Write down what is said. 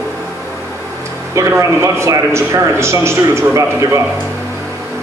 Looking around the mudflat, it was apparent that some students were about to give up.